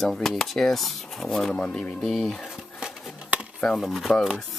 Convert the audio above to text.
On VHS. I wanted them on DVD. Found them both.